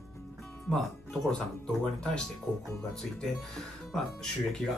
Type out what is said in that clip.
所さんの動画に対して広告がついて、収益が